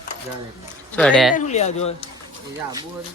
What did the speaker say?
ચડે. શું લેવા જો?